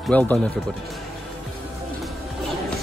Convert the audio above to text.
Well done, everybody.